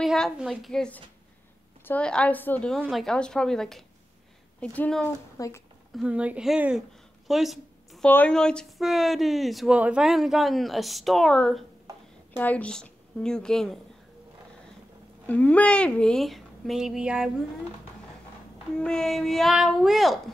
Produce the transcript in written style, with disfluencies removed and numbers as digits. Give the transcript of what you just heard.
We have, like, you guys tell it, I was still doing, like, I was probably like, do you know, like, hey, play some Five Nights at Freddy's. Well, if I haven't gotten a star, then I would just new game it. Maybe I won't. Maybe I will.